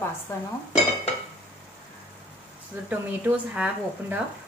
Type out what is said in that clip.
Pasta now. So the tomatoes have opened up.